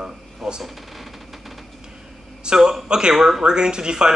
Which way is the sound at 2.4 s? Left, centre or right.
Centre.